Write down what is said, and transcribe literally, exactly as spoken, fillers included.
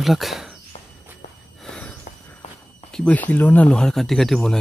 এইবিলাক কিবা শিলৰ না লোহাৰ কাটি কাটি বনাই।